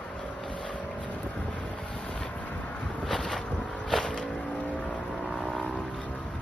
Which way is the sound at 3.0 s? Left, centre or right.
Centre.